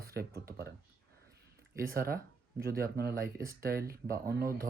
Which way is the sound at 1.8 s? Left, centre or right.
Right.